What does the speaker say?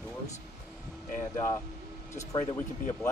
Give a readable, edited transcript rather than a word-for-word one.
Doors. And just pray that we can be a blessing.